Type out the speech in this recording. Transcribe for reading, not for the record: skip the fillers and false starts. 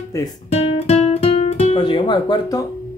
Entonces, cuando llegamos al cuarto,